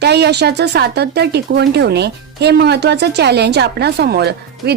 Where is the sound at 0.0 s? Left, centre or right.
Right.